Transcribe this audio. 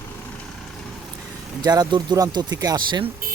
যারা দূর দূরান্ত থেকে আসেন।